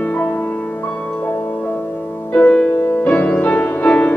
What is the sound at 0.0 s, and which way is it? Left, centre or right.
Music, left.